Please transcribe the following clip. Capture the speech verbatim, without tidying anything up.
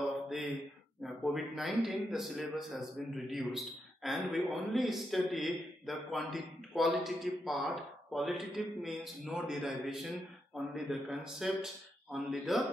Of the uh, COVID nineteen, the syllabus has been reduced and we only study the quanti qualitative part. Qualitative means no derivation, only the concept, only the